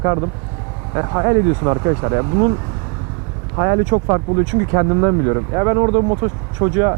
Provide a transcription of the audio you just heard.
Bakardım. Yani hayal ediyorsun arkadaşlar ya. Bunun hayali çok farklı oluyor çünkü kendimden biliyorum. Ya ben orada motor çocuğa